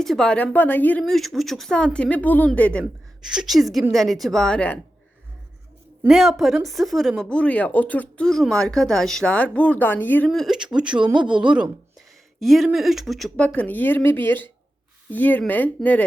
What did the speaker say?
İtibaren bana 23,5 santimi bulun dedim. Şu çizgimden itibaren. Ne yaparım? Sıfırımı buraya oturttururum arkadaşlar. Buradan 23,5'umu bulurum. 23,5 bakın 21, 20 nereye?